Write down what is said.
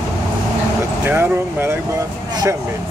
Tehát nyáron, melegben semmi.